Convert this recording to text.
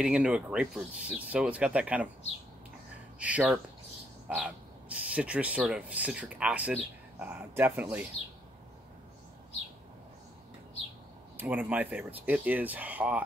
Into a grapefruit. It's got that kind of sharp citrus, sort of citric acid. Definitely one of my favorites. It is hot.